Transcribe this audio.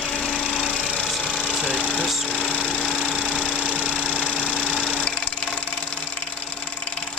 So take this one.